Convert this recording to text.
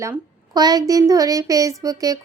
কয়েকদিন ধরেই ফেসবুকে।